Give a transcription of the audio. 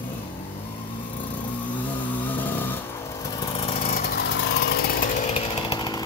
(no speech)